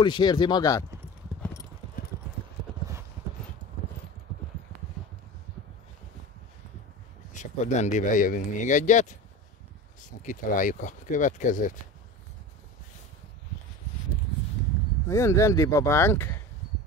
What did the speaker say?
Is érzi magát. És akkor Dandyvel jövünk még egyet. Aztán kitaláljuk a következőt. Na, jön Dandy babánk.